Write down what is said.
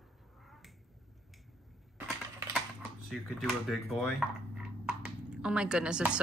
So you could do a big boy. Oh my goodness, it's so